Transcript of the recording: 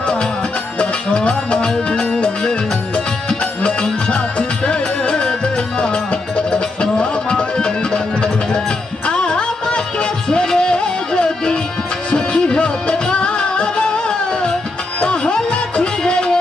গেছো আমায় ভুলে, নতুন সাথী পেয়ে বেঈমান গেছো আমায় ভুলে। আমাকে ছেড়ে যদি সুখী হতে পারো, তাহলে ফিরে।